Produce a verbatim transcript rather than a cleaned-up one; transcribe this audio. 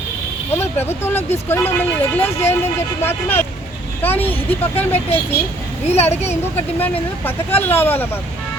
మమ్మల్ని ప్రభుత్వంలోకి తీసుకొని మమ్మల్ని రెగ్యులైజ్ చేయండి అని చెప్పి మాత్రమే. కానీ ఇది పక్కన పెట్టేసి వీళ్ళు అడిగే ఇంకొక డిమాండ్ ఏంటంటే పథకాలు రావాలా మాకు.